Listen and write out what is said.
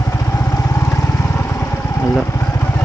Wala.